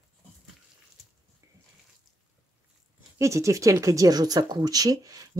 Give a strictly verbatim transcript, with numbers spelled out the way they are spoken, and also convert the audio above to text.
Видите, тефтельки держатся кучи.